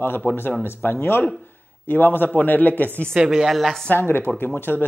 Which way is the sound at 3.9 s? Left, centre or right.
Left.